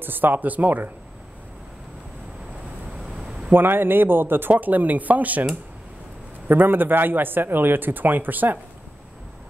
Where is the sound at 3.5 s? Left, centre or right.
Right.